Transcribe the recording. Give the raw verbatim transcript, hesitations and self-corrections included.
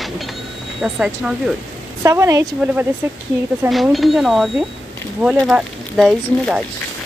Tá sete e noventa e oito. Sabonete, vou levar desse aqui, tá saindo um e trinta e nove. Vou levar dez unidades.